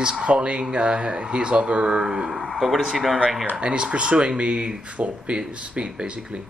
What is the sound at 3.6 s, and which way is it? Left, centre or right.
Speech, right.